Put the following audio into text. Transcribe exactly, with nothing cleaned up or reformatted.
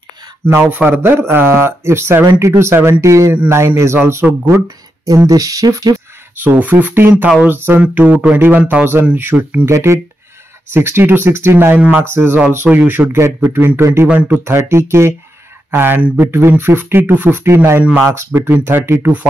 Now further, uh, if seventy to seventy-nine is also good in this shift, so fifteen thousand to twenty-one thousand should get it. sixty to sixty-nine marks is also you should get between twenty-one to thirty K, and between fifty to fifty-nine marks between thirty to forty.